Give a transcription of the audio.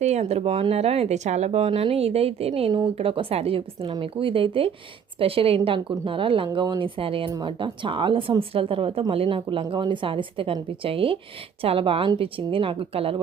అందరూ బాగున్నారా? అయితే చాలా బాగున్నాను. ఇదైతే నేను ఇక్కడ ఒక శారీ చూపిస్తున్నాను మీకు. ఇదైతే స్పెషల్ ఏంటి అనుకుంటున్నారా? లంగావోని శారీ అనమాట. చాలా సంవత్సరాల తర్వాత మళ్ళీ నాకు లంగావోని శారీస్ అయితే కనిపించాయి. చాలా బాగా అనిపించింది నాకు. కలర్.